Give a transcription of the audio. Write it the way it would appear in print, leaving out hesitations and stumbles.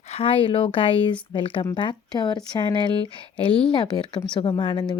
Hi hello guys, welcome back to our channel. എല്ലാ പേർക്കും സുഖമാണെന്ന്.